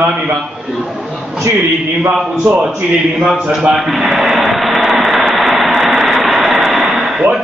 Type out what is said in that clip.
平方？距离平方不错，距离平方乘反比。我。